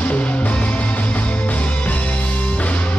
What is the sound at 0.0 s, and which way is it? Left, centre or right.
Music, left.